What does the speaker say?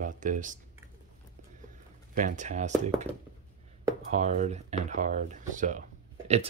About this. Fantastic. Hard and hard. So it's